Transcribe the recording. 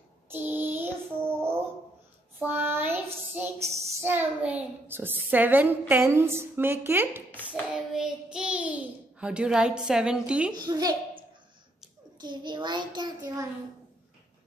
3, 4, 5, 6, 7. So 7 tens make it? 70. How do you write 70? Wait. Give you one, cat one.